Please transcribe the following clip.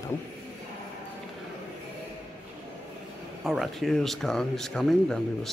All right, here's he's coming. Then we will.